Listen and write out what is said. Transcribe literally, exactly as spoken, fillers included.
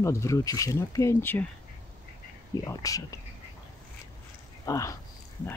Odwrócił się na pięcie i odszedł. A, daj.